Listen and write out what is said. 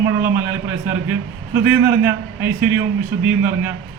മലയാളി പ്രേക്ഷകർക്ക് ഹൃദയം നിറഞ്ഞ ഐശ്വര്യവും വിശുദ്ധിയും നിറഞ്ഞ.